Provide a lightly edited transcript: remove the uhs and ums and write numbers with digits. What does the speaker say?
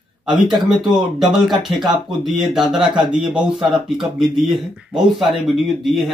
अभी तक में तो डबल का ठेका आपको दिए, दादरा का दिए, बहुत सारा पिकअप भी दिए हैं, बहुत सारे वीडियो दिए हैं।